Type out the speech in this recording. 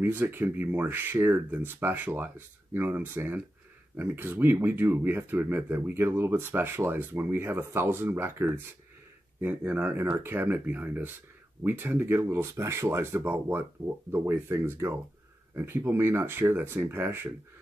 Music can be more shared than specialized. You know what I'm saying? I mean, because we have to admit that we get a little bit specialized when we have 1,000 records in our cabinet behind us. We tend to get a little specialized about what the way things go, and people may not share that same passion.